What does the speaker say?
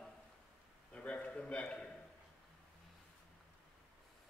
Never have to come back here.